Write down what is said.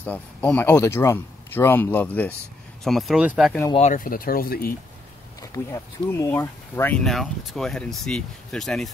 Stuff. Oh my, oh, the drum. Drum love this. So I'm gonna throw this back in the water for the turtles to eat. We have two more right now. Let's go ahead and see if there's anything.